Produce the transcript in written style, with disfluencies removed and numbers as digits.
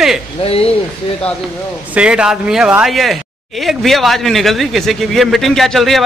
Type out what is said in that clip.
नहीं, सेठ आदमी है। सेठ आदमी है भाई ये। एक भी आवाज नहीं निकल रही किसी की। ये मीटिंग क्या चल रही है?